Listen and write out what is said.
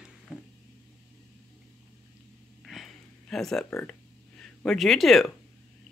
How's that bird? What'd you do?